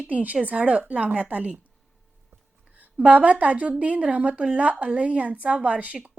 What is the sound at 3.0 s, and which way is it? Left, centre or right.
A woman's voice, right.